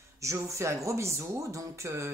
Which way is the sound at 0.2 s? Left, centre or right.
Right.